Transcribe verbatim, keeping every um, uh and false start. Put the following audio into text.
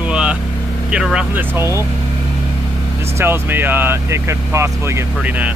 Uh, get around this hole. This tells me uh, it could possibly get pretty nasty.